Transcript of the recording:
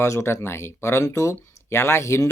आवाज उठत नाही, परंतु याला हिंदू.